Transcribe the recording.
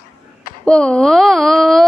Oh.